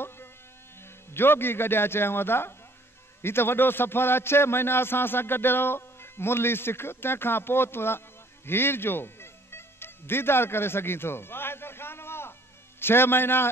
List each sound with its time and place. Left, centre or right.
1.1 s a man's voice: left